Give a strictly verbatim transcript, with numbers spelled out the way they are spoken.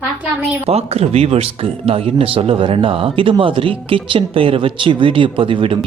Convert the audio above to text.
பார்க்கலாமே. பார்க்குற வியூவர்ஸ்க்கு நான் என்ன சொல்ல வரேன்னா, இது மாதிரி கிச்சன் பெயரை வச்சு வீடியோ பதிவிடும்.